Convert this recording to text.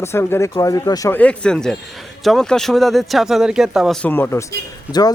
Motorcycle গাড়ি ক্রয় বিক্রয় সহ এক্সচেঞ্জের চমৎকার সুবিধা দিচ্ছে আপনাদেরকে তাবাসসুম মোটরস।